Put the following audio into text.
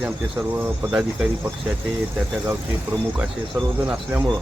आमचे सर्व पदाधिकारी पक्षाचे, त्या त्या गावचे प्रमुख असे सर्वजण असल्यामुळं.